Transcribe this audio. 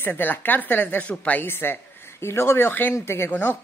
De las cárceles de sus países. Y luego veo gente que conozco.